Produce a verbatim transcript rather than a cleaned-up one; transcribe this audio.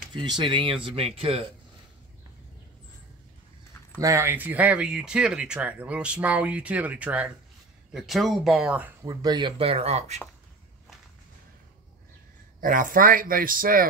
If you see the ends have been cut. Now, if you have a utility tractor, a little small utility tractor, the toolbar would be a better option. And I think they sell